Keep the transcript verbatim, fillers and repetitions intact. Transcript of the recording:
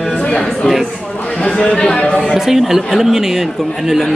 Like, basta yun, alam, alam niyo na yun kung ano lang.